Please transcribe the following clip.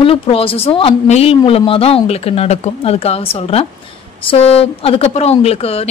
முழு ப்ராசஸும் அந்த மெயில் மூலமாக தான் உங்களுக்கு நடக்கும். அதுக்காக சொல்கிறேன். ஸோ அதுக்கப்புறம் உங்களுக்கு